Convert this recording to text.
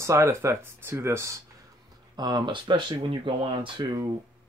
Side effect to this, especially when you go on to